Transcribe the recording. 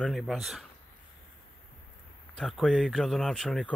Baza. Tako je i gradonačelnik.